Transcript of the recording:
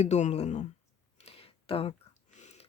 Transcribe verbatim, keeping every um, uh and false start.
Повідомлено. Так.